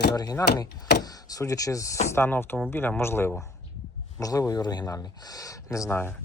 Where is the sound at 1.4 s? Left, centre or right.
Left.